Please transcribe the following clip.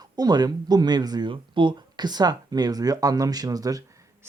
Umarım bu mevzuyu, bu kısa mevzuyu anlamışsınızdır.